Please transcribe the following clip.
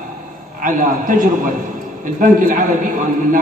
على تجربة البنك العربي، وأنا من.